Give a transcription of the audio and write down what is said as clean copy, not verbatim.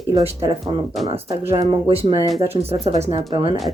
Ilość telefonów do nas, także mogłyśmy zacząć pracować na pełen.